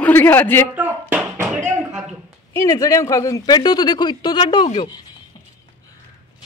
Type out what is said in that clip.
गया आज। इन्हें जड़िया खा गयो। पेडो तो देखो इतो जाडो हो गयो।